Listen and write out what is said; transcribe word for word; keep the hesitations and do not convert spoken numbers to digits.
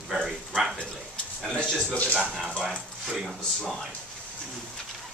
Very rapidly. And let's just look at that now by putting up a slide.